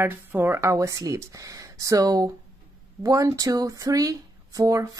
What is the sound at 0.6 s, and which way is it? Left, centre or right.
Speech, right.